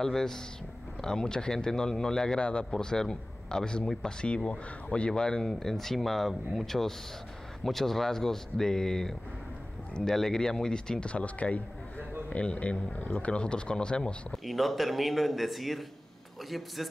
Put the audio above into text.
Tal vez a mucha gente no le agrada por ser a veces muy pasivo o llevar encima muchos, muchos rasgos de alegría muy distintos a los que hay en lo que nosotros conocemos. Y no termino en decir, oye, pues es